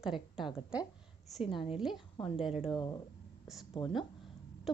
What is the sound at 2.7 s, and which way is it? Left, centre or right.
Speech, centre.